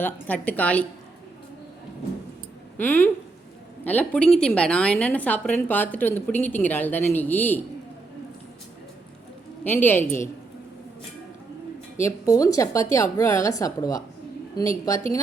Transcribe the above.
தட்டு காலி. நல்லா பிடுங்கி திம்ப. நான் என்னென்ன சாப்பிட்றேன்னு பார்த்துட்டு வந்து பிடுங்கி திங்கிற ஆள் தானே நீ. ஏண்டி அழகி? எப்போவும் சப்பாத்தி அவ்வளோ அழகாக சாப்பிடுவா. இன்றைக்கி பார்த்தீங்கன்னா.